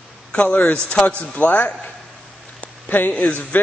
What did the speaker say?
Color is Tux Black. Paint is